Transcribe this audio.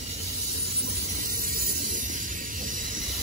(no speech)